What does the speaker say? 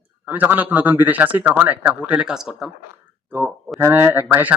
আমি যখন নতুন নতুন বিদেশ আসি তখন একটা হোটেলে কাজ করতাম। তো ওখানে এক ভাইয়ের সাথে।